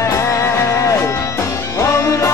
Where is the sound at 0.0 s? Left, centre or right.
Left.